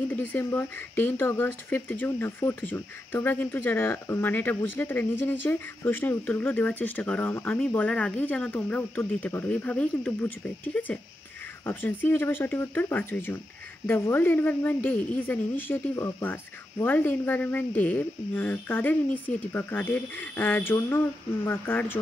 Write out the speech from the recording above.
December, 10th August, 5th June না 4th June? তোমরা কিন্তু যারা মানে এটা বুঝলে তারা নিজে নিজে প্রশ্নের উত্তরগুলো দেওয়ার চেষ্টা করো, আমি বলার আগেই যেন তোমরা উত্তর দিতে পারো, এইভাবেই কিন্তু বুঝবে, ঠিক আছে? অপশান সি হয়ে যাবে সঠিক উত্তর, 5ই June. The World Environment Day is an initiative of us. World Environment Day Quader initiative বা কাদের জন্য বা কার জন্য?